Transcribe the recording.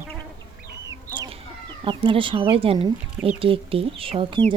আপনারা সবাই জানেন এটি একটি শৌখিন।